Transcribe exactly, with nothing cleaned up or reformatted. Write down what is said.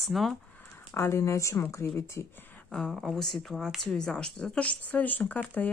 Ali nećemo kriviti uh, ovu situaciju i zašto? Zato što središnja karta.